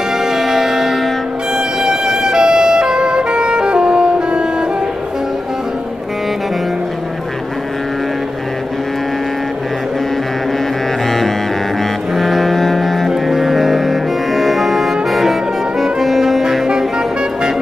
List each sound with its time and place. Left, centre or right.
0.2 s music: centre
1.8 s music: centre
11.1 s music: centre
13.1 s music: centre
15.8 s saxophone: centre